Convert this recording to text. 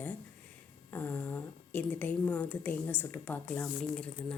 இந்த டைமாவது தேங்காய் சுட்டு பார்க்கலாம் அப்படிங்கிறதுனால.